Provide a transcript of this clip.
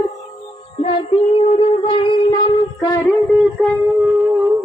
நதியுரு வண்ணம் கருது கண்.